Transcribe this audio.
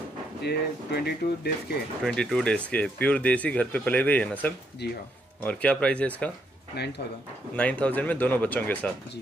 ये 22 डेज के। 22 डेज के, प्योर देसी, घर पे पले हुए है ना सब? जी हाँ। और क्या प्राइस है इसका? 9000। 9000 में दोनों बच्चों के साथ। जी।